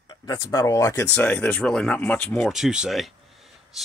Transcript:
That's about all I could say. There's really not much more to say.